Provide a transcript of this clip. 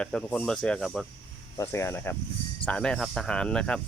คนบ่เชื่อกับบ่เชื่อนะครับศาลแม่ทัพทหารนะครับ